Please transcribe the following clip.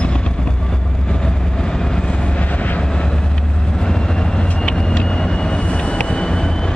(no speech)